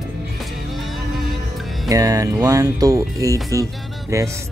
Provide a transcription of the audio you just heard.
Yan, 1,280 less.